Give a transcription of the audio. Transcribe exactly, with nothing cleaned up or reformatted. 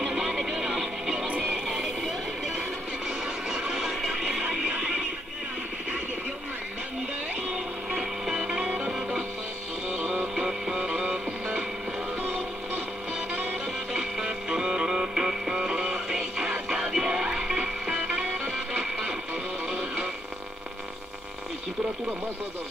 Температура масла должна